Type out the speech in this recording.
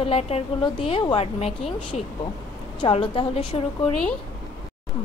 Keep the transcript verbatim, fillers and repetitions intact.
লেটারগুলো দিয়ে word making শিখব। চলো তাহলে শুরু করি।